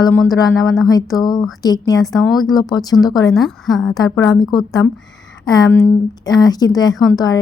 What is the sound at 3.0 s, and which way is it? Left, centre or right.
Speech, centre.